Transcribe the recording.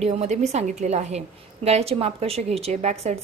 व्हिडिओमध्ये मी सांगितलेलं आहे. गळ्याचे माप कसे घ्यायचे, बॅक साईड.